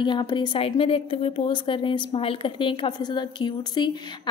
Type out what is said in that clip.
यहाँ पर ये साइड में देखते हुए पोज कर रहे हैं, स्माइल कर रहे हैं, काफ़ी ज़्यादा क्यूट सी।